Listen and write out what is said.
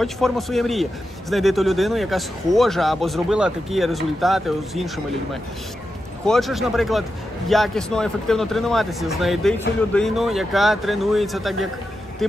Хочеш форму своєї мрії? Знайди ту людину, яка схожа або зробила такі результати з іншими людьми. Хочеш, наприклад, якісно, ефективно тренуватися? Знайди цю людину, яка тренується так, як ти.